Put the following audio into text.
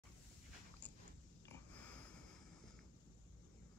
(no speech)